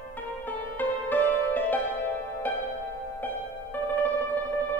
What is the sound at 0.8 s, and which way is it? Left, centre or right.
Music, centre.